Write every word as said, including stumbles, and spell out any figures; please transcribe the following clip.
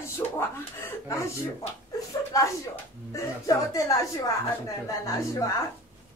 Joie, la joie, la joie. J'ai ôté la joie, la, la joie.